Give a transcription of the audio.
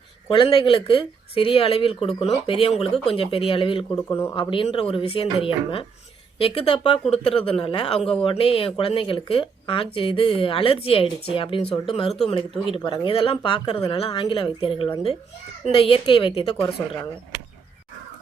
குழந்தைங்களுக்கு சிறிய அளவில் கொடுக்கணும், பெரியவங்களுக்கு கொஞ்சம் பெரிய அளவில் கொடுக்கணும் அப்படின்ற ஒரு விஷயம் தெரியாமல் எக்கு தப்பாக கொடுத்துறதுனால அவங்க உடனே என் குழந்தைங்களுக்கு இது அலர்ஜி ஆயிடுச்சு அப்படின்னு சொல்லிட்டு மருத்துவமனைக்கு தூக்கிட்டு போகிறாங்க. இதெல்லாம் பார்க்கறதுனால ஆங்கில வைத்தியர்கள் வந்து இந்த இயற்கை வைத்தியத்தை குறை சொல்கிறாங்க.